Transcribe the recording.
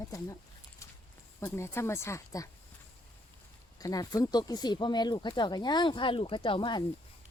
จ้ะเนาะ เบิ่งแหน่ธรรมชาติจ้ะ ขนาดฝนตกจังซี่พ่อแม่ลูกเขาเจ้าก็ยังพาลูกเขาเจ้ามาอั่น